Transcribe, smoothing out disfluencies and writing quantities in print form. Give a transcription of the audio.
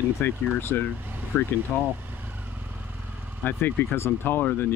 Didn't think you were so freaking tall. I think because I'm taller than